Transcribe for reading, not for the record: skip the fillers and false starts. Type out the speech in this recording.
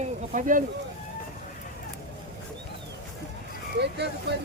10,000.